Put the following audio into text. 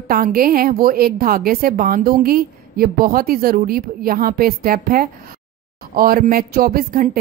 टांगे हैं वो एक धागे से बांध दूंगी। ये बहुत ही ज़रूरी यहाँ पे स्टेप है। और मैं 24 घंटे।